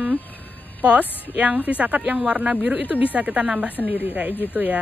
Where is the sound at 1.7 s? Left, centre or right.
Right.